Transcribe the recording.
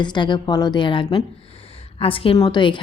পেজটাকে ফলো দিয়ে রাখবেন। আজকের মতো এখানে।